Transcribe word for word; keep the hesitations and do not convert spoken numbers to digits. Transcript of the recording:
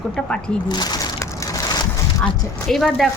কোডটা পাঠিয়ে দিই। আচ্ছা, এবার দেখো।